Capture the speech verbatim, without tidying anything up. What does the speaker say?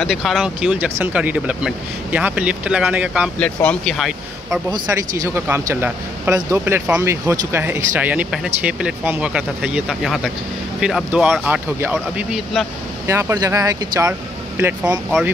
मैं दिखा रहा हूँ किऊल जंक्शन का रीडेवलपमेंट। यहाँ पे लिफ्ट लगाने का काम, प्लेटफॉर्म की हाइट और बहुत सारी चीज़ों का काम चल रहा है। प्लस दो प्लेटफॉर्म भी हो चुका है एक्स्ट्रा, यानी पहले छः प्लेटफॉर्म हुआ करता था ये तक यहाँ तक, फिर अब दो और आठ हो गया। और अभी भी इतना यहाँ पर जगह है कि चार प्लेटफॉर्म और भी।